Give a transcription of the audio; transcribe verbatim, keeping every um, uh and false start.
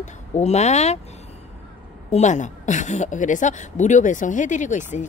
오만 오만 원. 그래서 무료 배송 해드리고 있으니까.